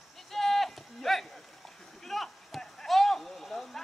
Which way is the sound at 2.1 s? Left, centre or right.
Centre.